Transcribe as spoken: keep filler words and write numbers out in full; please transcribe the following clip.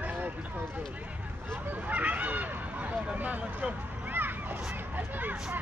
All because of Come on, let's go.